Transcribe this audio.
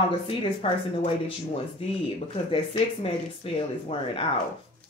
See this person the way that you once did because that sex magic spell is wearing off.